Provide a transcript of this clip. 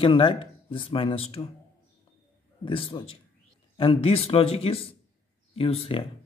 Can write this minus 2, this logic, and this logic is used here.